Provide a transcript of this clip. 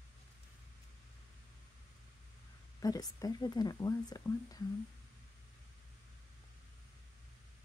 But it's better than it was at one time.